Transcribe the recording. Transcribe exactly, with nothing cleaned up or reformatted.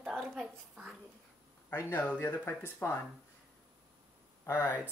The other pipe's fun. I know, the other pipe is fun. All right.